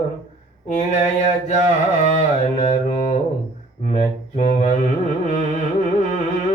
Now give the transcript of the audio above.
ಇಳೆಯ ಜಾನರು ಮೆಚ್ಚುವಂತೆ.